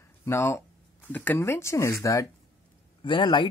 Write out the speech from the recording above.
Now, the convention is that when a light